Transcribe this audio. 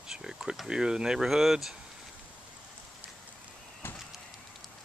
Show you a quick view of the neighborhood.